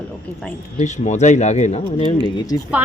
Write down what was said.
Okay, fine. বেশ মজাই লাগে না, মানে নেগেটিভ।